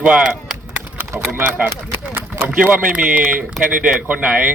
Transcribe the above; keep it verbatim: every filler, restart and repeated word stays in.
ว่า ขอบคุณมากครับ ผมคิดว่าไม่มีแคนดิเดตคนไหน